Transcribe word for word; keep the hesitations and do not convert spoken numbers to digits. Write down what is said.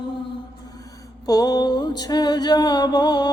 পৌঁছে যাব।